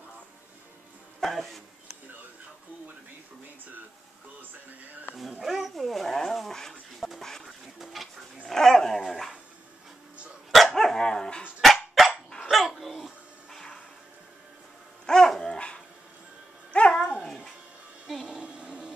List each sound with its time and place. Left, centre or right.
1.2 s speech: centre
4.4 s music: right
5.4 s speech: centre
7.2 s a sound: centre
7.8 s speech: centre
10.7 s dog: centre
11.6 s dog: centre
15.0 s dog: centre
16.7 s music: left
17.0 s dog: centre
18.0 s a sound: centre